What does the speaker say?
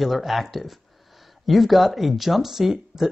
Active. You've got a jump seat that